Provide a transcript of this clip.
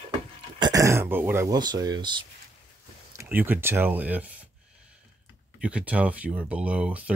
But what I will say is, you could tell if you were below